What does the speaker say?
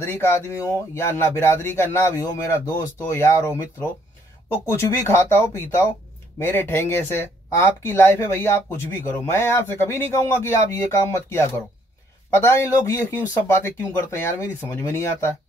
का आदमी हो या ना बिरादरी का ना भी हो, मेरा दोस्त हो, यार हो, मित्र हो, वो कुछ भी खाता हो पीता हो मेरे ठेंगे से, आपकी लाइफ है भैया, आप कुछ भी करो। मैं आपसे कभी नहीं कहूंगा कि आप ये काम मत किया करो। पता नहीं लोग ये क्यों सब बातें क्यों करते हैं यार, मेरी समझ में नहीं आता।